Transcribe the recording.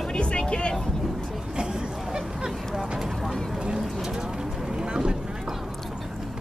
What do you say, kid?